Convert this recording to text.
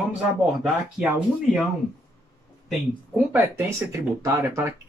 Vamos abordar que a União tem competência tributária para